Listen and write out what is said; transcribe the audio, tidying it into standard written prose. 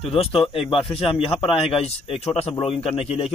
तो दोस्तों एक बार फिर से हम यहाँ पर आए हैं गाइस एक छोटा सा ब्लॉगिंग करने के लिए।